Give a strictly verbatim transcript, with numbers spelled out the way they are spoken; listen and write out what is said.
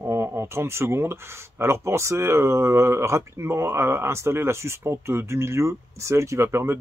En, en trente secondes. Alors pensez euh, rapidement à installer la suspente du milieu, c'est elle qui va permettre